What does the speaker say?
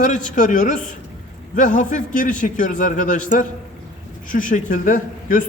Yukarı çıkarıyoruz ve hafif geri çekiyoruz arkadaşlar. Şu şekilde.